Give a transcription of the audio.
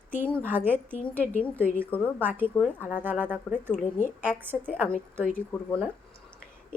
তিন ভাগে তিনটে ডিম তৈরি করব, বাটি করে আলাদা আলাদা করে তুলে নিয়ে একসাথে আমি তৈরি করব না।